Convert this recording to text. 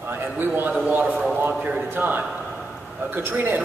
And we were underwater for a long period of time. Katrina and